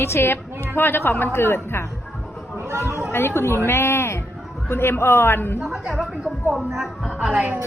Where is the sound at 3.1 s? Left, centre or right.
Left.